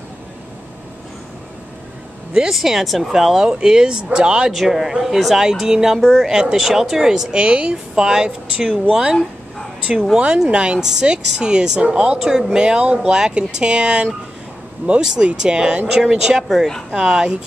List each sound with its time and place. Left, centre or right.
2.5 s speech: centre
3.5 s a woman's voice: centre
4.5 s a woman's voice: centre
16.4 s speech: centre